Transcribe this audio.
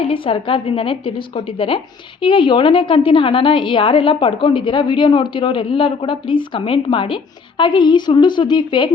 ಇಲ್ಲಿ ಸರ್ಕಾರದಿಂದನೇ ತಿಳಿಸ್ಕೊಟ್ಟಿದ್ದಾರೆ. ಈಗ ಏಳನೇ ಕಂತಿನ ಹಣನ ಯಾರೆಲ್ಲ ಪಡ್ಕೊಂಡಿದ್ದೀರಾ, ವಿಡಿಯೋ ನೋಡ್ತಿರೋರೆಲ್ಲರೂ ಕೂಡ ಪ್ಲೀಸ್ ಕಮೆಂಟ್ ಮಾಡಿ. ಹಾಗೆ ಈ ಸುಳ್ಳು ಸುದ್ದಿ, ಫೇಕ್.